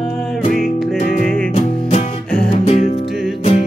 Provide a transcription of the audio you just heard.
Miry clay and lifted me.